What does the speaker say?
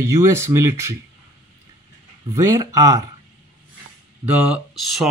US military, where are the